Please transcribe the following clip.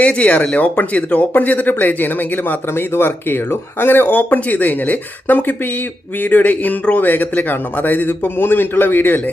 ചെയ്യാറില്ലേ, open ചെയ്തിട്ട് play ചെയ്യണം, എങ്കിൽ മാത്രമേ ഇത് വർക്ക് ചെയ്യുള്ളൂ. അങ്ങനെ ഓപ്പൺ ചെയ്ത് കഴിഞ്ഞാൽ നമുക്കിപ്പോൾ ഈ വീഡിയോയുടെ ഇൻട്രോ വേഗത്തിൽ കാണണം. അതായത് ഇതിപ്പോൾ 3 മിനിറ്റുള്ള വീഡിയോ അല്ലേ.